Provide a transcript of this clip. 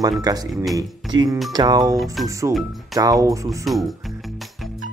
Khas ini, cincau susu, cao susu.